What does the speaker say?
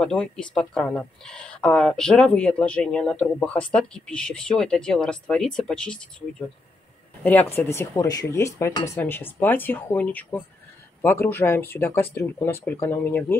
Водой из-под крана. Жировые отложения на трубах, остатки пищи. Все это дело растворится, почистится, уйдет. Реакция до сих пор еще есть, поэтому мы с вами сейчас потихонечку погружаем сюда кастрюльку, насколько она у меня вместит.